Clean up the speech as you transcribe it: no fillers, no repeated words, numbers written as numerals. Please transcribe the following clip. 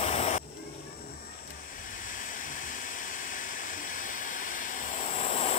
(no speech)